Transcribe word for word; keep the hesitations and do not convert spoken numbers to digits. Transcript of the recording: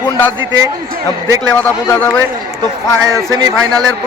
কোনটা জিতে দেখলে কথা বোঝা যাবে। তো সেমিফাইনালের।